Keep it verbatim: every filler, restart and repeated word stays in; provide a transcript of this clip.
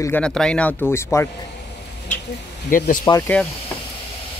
We're gonna try now to spark. Get the sparker.